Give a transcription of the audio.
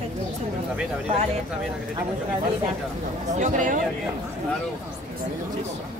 Vale. A vuestra vida. Yo creo. Claro.